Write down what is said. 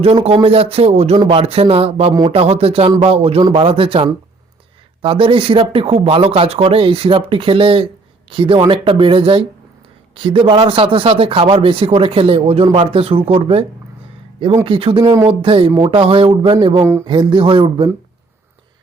ওজন কমে যাচ্ছে, ওজন বাড়ছে না বা মোটা হতে চান বা ওজন বাড়াতে চান, তাদের এই সিরাপটি খুব ভালো কাজ করে। এই সিরাপটি খেলে খিদে অনেকটা বেড়ে যায়। খিদে বাড়ার সাথে সাথে খাবার বেশি করে খেলে ওজন বাড়তে শুরু করবে এবং কিছুদিনের মধ্যেই মোটা হয়ে উঠবেন এবং হেলদি হয়ে উঠবেন।